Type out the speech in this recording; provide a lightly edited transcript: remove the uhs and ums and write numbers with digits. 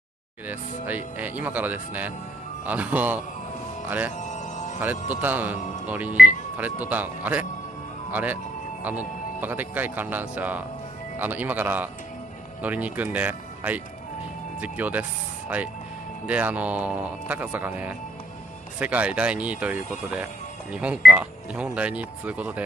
です。はい、今からですね、あれパレットタウン乗りに、パレットタウン、あれバカでっかい観覧車、今から乗りに行くんで、はい、実況です。はい。で、高さがね、世界第2位ということで、日本か、日本第2位っつうことで、